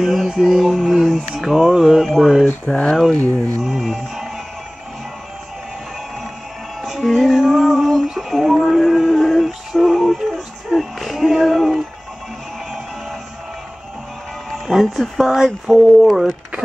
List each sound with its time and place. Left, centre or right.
0.0 s mantra: centre
2.4 s speech: left
3.2 s a sound: right
3.6 s music: centre
7.0 s music: centre
14.7 s speech: centre